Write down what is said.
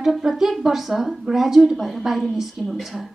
प्रत्येक वर्ष ग्रेजुएट भएर बाहिर निस्किनुहुन्छ।